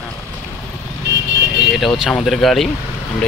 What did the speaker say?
এটা হচ্ছে আমাদের গাড়ি। আমরা।